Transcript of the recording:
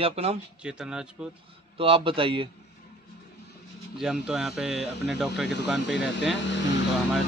आपका नाम? चेतन राजपूत। तो आप बताइए। जी हम तो यहाँ पे अपने डॉक्टर की दुकान पे ही रहते हैं। तो हमारे।